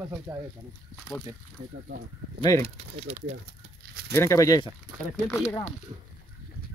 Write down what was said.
¿Por qué? Miren. Miren qué belleza. 310 gramos.